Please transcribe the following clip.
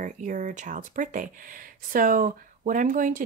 Your child's birthday. So what I'm going to